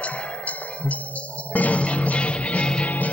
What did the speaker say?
(no speech)